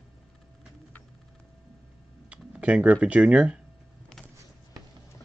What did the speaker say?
Ken Griffey Jr.